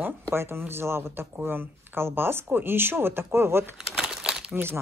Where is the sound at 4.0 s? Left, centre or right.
Centre.